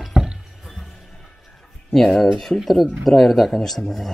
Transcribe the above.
Не, фильтр, драйер, да, конечно, мы.